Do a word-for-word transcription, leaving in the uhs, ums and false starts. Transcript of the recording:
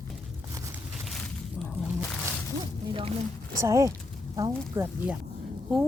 นี่ดอกหนึง ใส่เอาเกือบเหยียบ